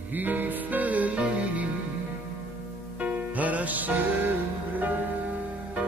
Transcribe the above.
Y feliz para siempre.